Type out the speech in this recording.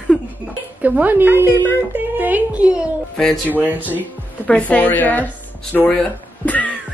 Good morning. Happy birthday. Thank you. Fancy Wancy. The birthday Euphoria, dress. Snoria.